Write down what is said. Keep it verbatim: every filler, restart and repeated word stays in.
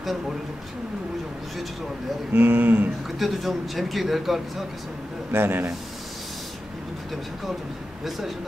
그때는 머리를 좀 풀고 좀 우수에 쳐서 내야 되겠다. 음. 그때도 좀 재밌게 낼까 이렇게 생각했었는데 네네네. 이분들 때문에 생각을 좀 몇 살이죠?